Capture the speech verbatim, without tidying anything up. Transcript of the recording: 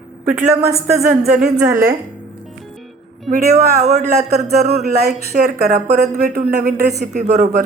पिठलं मस्त झणझणीत झाले. व्हिडिओ आवडला तर जरूर लाईक, शेअर करा. परत भेटू नवीन रेसिपी बरोबर.